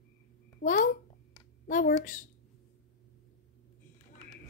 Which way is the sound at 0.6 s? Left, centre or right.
Left.